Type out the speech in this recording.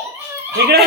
इकडे.